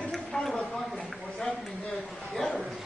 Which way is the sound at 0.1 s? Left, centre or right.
Centre.